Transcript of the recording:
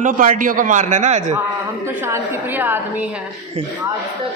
दोनों पार्टियों को मारना ना आज। हाँ, हम तो शांति प्रिय आदमी हैं आज तक।